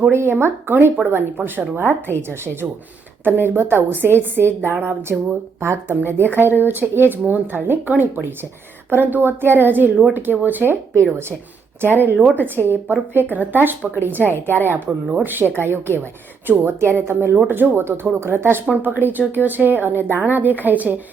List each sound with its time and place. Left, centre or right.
0.1 s a woman's voice: right